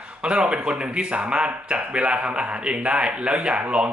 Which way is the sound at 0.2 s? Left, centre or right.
Right.